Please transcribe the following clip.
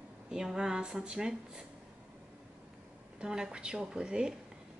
Et on va à 1 cm dans la couture opposée.